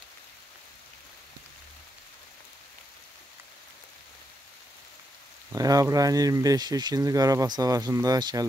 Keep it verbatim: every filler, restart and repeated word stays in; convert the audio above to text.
Noyabr ayının iyirmi beşi ikinci Qarabağ Savaşında.